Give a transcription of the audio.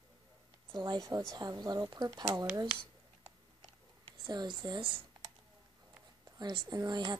The lifeboats have little propellers. So is this. And they have